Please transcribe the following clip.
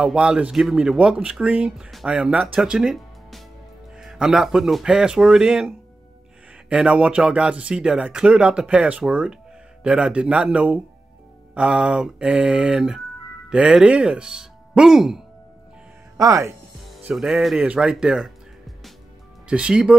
While it's giving me the welcome screen, I am not touching it. I'm not putting no password in. And I want y'all guys to see that I cleared out the password that I did not know. And there it is. Boom. All right. So there it is right there. Toshiba.